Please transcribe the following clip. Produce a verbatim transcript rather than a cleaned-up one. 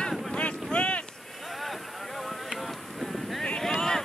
Press, press!